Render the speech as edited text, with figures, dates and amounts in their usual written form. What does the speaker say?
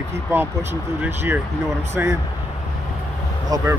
Keep on pushing through this year. You know what I'm saying? I hope everybody.